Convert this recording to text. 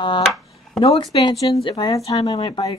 No expansions. If I have time, I might buy